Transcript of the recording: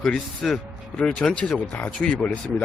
그리스를 전체적으로 다 주입을 했습니다.